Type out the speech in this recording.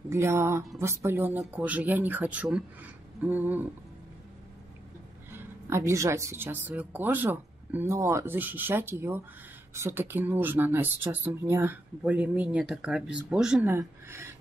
Для воспаленной кожи. Я не хочу обижать сейчас свою кожу, но защищать ее все-таки нужно. Она сейчас у меня более-менее такая обезвоженная.